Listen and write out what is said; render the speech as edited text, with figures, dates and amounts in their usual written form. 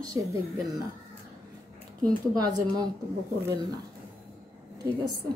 সে দেখবেন না, কিন্তু বাজে মন্তব্য করবেন না, ঠিক আছে?